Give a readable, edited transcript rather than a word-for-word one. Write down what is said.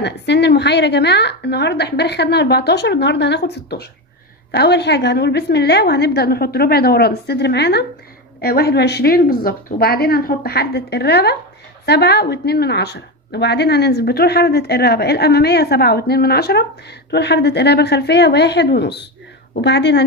السن المحير يا جماعة، النهارده امبارح خدنا 14، النهارده هناخد 16. فاول حاجة هنقول بسم الله وهنبدا نحط ربع دوران الصدر معانا 21 بالظبط، وبعدين هنحط حردة الرقبة 7.2، وبعدين هننزل بطول حردة الرقبة الأمامية 7.2، طول حردة الرقبة الخلفية 1.5، وبعدين.